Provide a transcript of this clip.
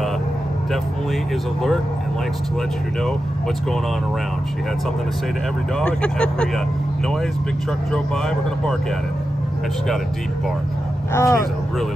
Definitely is alert and likes to let you know what's going on around. She had something to say to every dog and every noise. Big truck drove by, we're gonna bark at it. And she's got a deep bark. Oh. She's a really